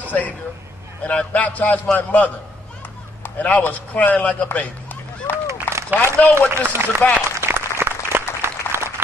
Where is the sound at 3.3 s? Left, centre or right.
Left.